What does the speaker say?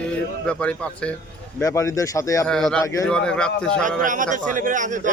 ব্যাপারী পাচ্ছে। ব্যাপারীদের সাথে আপনারা থাকেন। অনেক রাত্রি সারা রাত।